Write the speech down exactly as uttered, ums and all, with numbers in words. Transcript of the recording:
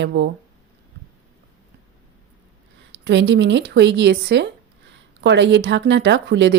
নেব। Twenty minute হয়ে গিয়েছে, কড়াইয়ের ঢাকনাটা খুলে।